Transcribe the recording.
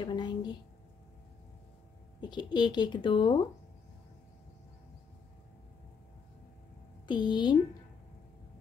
बनाएंगे। देखिए 1 1 2 3।